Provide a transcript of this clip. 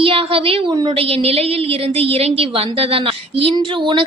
நீயாகவே உன்னுடைய நிலையில் இருந்து இறங்கி வந்ததனால் இன்று உனக்கு.